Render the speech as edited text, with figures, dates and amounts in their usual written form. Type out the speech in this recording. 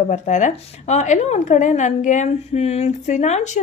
ಬರ್ತಾ ಇದೆ. ಎಲ್ಲೋ ಒಂದು ಕಡೆ ನನಗೆ ಫಿನಾನ್ಷಿಯಲ್.